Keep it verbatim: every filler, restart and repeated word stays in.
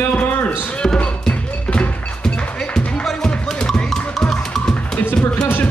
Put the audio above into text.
Mel Burns. Hey, anybody want to play a bass with us? It's a percussion.